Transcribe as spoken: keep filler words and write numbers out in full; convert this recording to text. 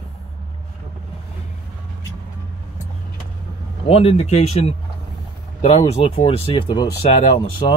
One indication that I always look for to see if the boat sat out in the sun.